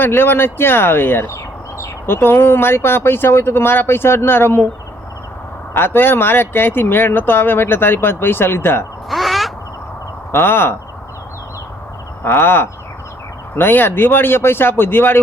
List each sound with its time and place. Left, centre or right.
0.0 s speech: left
5.7 s speech: left
9.0 s owl: centre
10.3 s speech: left
12.2 s speech: left